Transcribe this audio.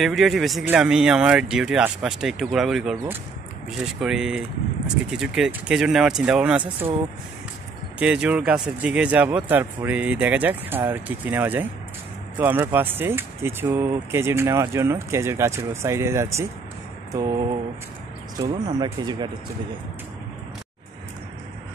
এই ভিডিওটি বেসিক্যালি আমি আমার ডিউটির আশপাশটা একটু ঘোরাঘুরি করব। বিশেষ করে আজকে কিছু খেজুর নেওয়ার চিন্তা ভাবনা আছে, সো খেজুর গাছের দিকে যাব, তারপরে দেখা যাক আর কি কি নেওয়া যায়। তো আমরা ফার্স্টে কিছু খেজুর নেওয়ার জন্য খেজুর গাছের সাইডে যাচ্ছি। তো চলুন আমরা খেজুর গাছে চলে যাই।